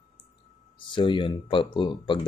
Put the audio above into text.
So yun, pag